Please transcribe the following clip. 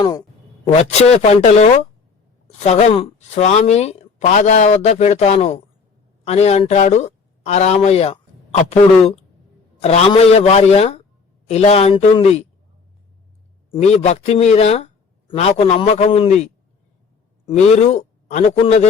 వచ్చే పంటలో సగం స్వామి పాదాల వద్ద పెడతాను అని అంటాడు ఆ రామయ్య. అప్పుడు రామయ్య భార్య ఇలా అంటుంది, మీ భక్తి మీద నాకు నమ్మకం ఉంది, మీరు అనుకున్నదే.